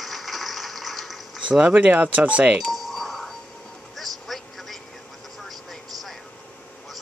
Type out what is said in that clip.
Celebrity Autopsy. This late comedian with the first name Sam was